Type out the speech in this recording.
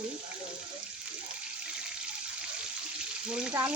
মুরগিটা।